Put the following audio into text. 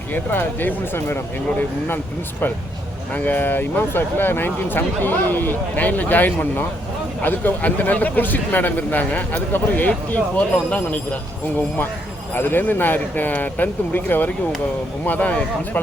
எட்ரா ஜெய்புனிசா மேடம் எங்களுடைய முன்னாள் பிரின்ஸிபல். நாங்கள் இமாம் சாக்கில் 1979இல் ஜாயின் பண்ணோம். அதுக்கு அந்த நேரத்தில் குர்ஷித் மேடம் இருந்தாங்க. அதுக்கப்புறம் 84இல் வந்தால் நினைக்கிறேன் உங்கள் உம்மா. அதுலேருந்து நான் 10th முடிக்கிற வரைக்கும் உங்கள் உம்மா தான் பிரின்ஸிபல்.